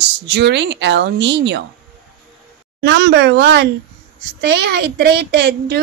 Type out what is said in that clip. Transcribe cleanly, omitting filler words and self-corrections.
During El Niño. Number 1. Stay hydrated.